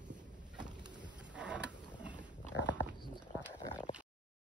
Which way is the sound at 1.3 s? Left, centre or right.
Centre.